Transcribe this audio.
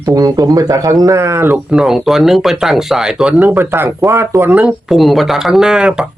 พุ่งตรงไปทางข้างหน้า ลูกน้องตัวหนึ่งไปทางซ้าย ตัวหนึ่งไปทางขวา ตัวหนึ่งพุ่งไปทางข้างหน้า ปัก